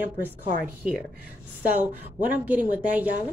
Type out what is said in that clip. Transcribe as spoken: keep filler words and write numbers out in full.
Empress card here. So what I'm getting with that, y'all,